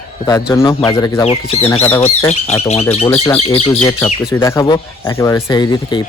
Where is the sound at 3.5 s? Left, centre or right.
Left.